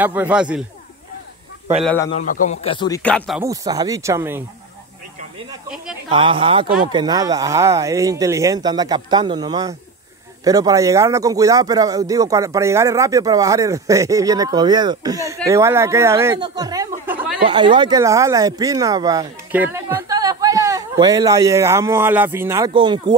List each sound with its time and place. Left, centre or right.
0.0 s speech: centre
1.8 s speech: centre
2.1 s a man's voice: left
3.0 s speech: centre
3.3 s speech: centre
5.5 s speech: centre
6.0 s speech: centre